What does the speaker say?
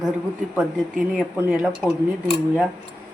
घरगुती पद्धतीने आपण याला फोडणी देऊया.